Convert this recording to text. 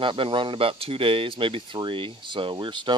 Not been running about 2 days, maybe 3, so we're stone.